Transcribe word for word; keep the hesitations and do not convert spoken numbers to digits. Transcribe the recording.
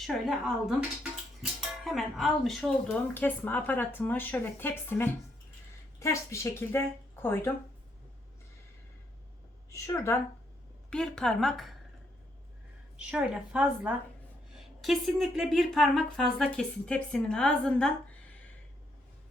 Şöyle aldım. Hemen almış olduğum kesme aparatımı şöyle tepsime ters bir şekilde koydum. Şuradan bir parmak şöyle fazla, kesinlikle bir parmak fazla kesin tepsinin ağzından.